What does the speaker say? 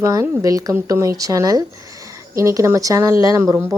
Welcome to my channel. இன்றைக்கி நம்ம சேனலில் நம்ம ரொம்ப